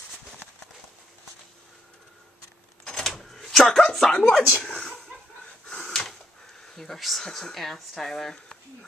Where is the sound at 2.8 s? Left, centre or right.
Centre.